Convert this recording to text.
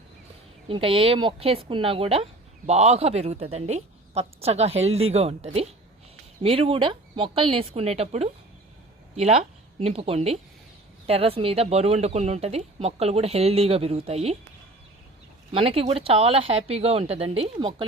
ఇంకా ఏ మొక్క వేసుకున్నా కూడా బాగా పెరుగుతుందండి, పచ్చగా హెల్దీగా ఉంటుంది. మీరు కూడా మొక్కలు వేసుకునేటప్పుడు ఇలా నింపుకోండి. టెర్రస్ మీద బరువు ఉండకుండా ఉంటుంది, మొక్కలు కూడా హెల్దీగా పెరుగుతాయి. మనకి కూడా చాలా హ్యాపీగా ఉంటుందండి మొక్కలు.